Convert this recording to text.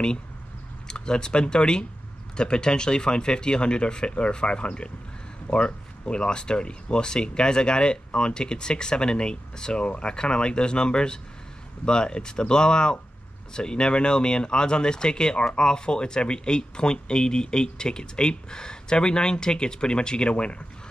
So let's spend 30 to potentially find 50, 100, or 500. Or we lost 30. We'll see. Guys, I got it on ticket 6, 7, and 8. So I kind of like those numbers. But it's the blowout. So you never know, man. Odds on this ticket are awful. It's every 8.88 tickets. It's every 9 tickets, pretty much, you get a winner.